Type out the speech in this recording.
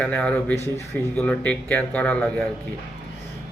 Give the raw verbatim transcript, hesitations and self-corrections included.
এখানে আরও বেশি ফিশগুলো টেক কেয়ার করা লাগে আর কি।